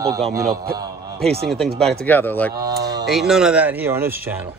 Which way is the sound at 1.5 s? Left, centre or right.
Centre.